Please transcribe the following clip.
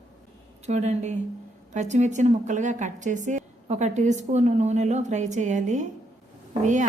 చూడండి, పచ్చిమిర్చిని ముక్కలుగా కట్ చేసి 1 టీ స్పూన్ నూనెలో ఫ్రై చేయాలి. ఇవి.